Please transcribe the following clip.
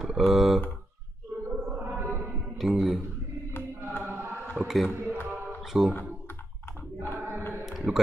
Things. Okay, so look.